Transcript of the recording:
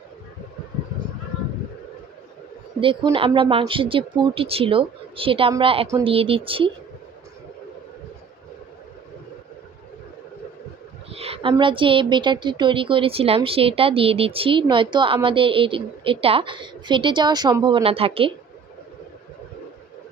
দেখুন, আমরা মাংসের যে পুরটি ছিল সেটা আমরা এখন দিয়ে দিচ্ছি। আমরা যে বেটারটি তৈরি করেছিলাম সেটা দিয়ে দিচ্ছি, নয়তো আমাদের এটা ফেটে যাওয়ার সম্ভাবনা থাকে।